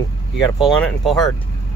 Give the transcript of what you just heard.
You got to pull on it and pull hard.